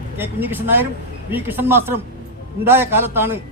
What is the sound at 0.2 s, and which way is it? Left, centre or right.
A man's voice, centre.